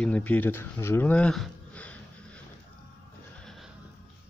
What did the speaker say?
Перед жирная.